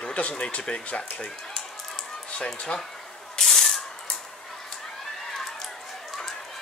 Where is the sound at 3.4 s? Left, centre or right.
Centre.